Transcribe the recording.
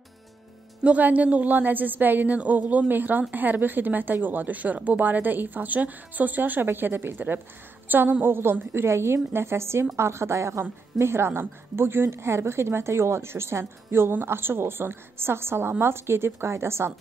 Müğənni Nurlan Əzizbəylinin oğlu Mehran hərbi xidmətə yola düşür. Bu barədə ifaçı sosial şəbəkədə bildirib. Canım oğlum, ürəyim, nəfəsim, arxa dayağım, Mehranım, bu gün hərbi xidmətə yola düşürsən, yolun açıq olsun, sağ-salamat gedib qayıdasan.